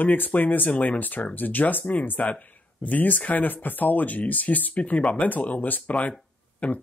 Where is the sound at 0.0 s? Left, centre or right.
Left.